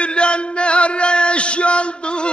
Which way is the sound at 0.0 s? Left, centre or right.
Left.